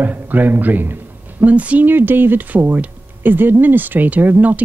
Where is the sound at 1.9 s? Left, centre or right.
Right.